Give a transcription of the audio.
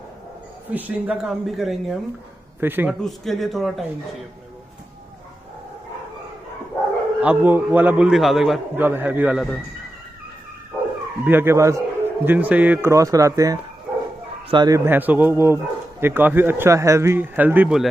Fishing का काम भी करेंगे हम, फिशिंग, बट उसके लिए थोड़ा टाइम चाहिए अपने को। आप वो वाला बुल दिखा दो एक बार, जो आप हैवी वाला था भैया के पास, जिनसे ये क्रॉस कराते हैं सारी भैंसों को, वो एक काफ़ी अच्छा heavy healthy bull है।